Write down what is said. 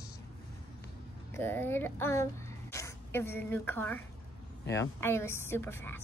Good. It was a new car. Yeah. And it was super fast.